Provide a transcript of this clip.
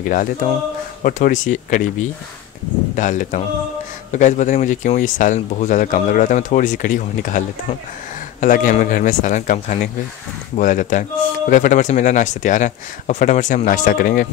गिरा लेता हूँ और थोड़ी सी कढ़ी भी डाल लेता हूँ। तो गाइस पता नहीं मुझे क्यों ये सालन बहुत ज़्यादा कम लग रहा था, मैं थोड़ी सी कढ़ी और निकाल लेता हूँ। हालांकि हमें घर में सालन कम खाने पे बोला जाता है। तो गाइस फटाफट से मेरा नाश्ता तैयार है, अब फटाफट से हम नाश्ता करेंगे।